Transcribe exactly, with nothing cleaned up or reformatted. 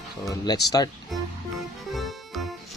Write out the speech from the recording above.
So let's start.